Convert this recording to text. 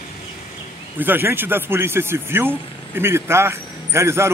Os agentes das polícias civil e militar realizaram